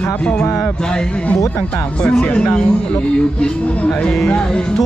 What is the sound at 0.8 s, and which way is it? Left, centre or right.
Speech, left.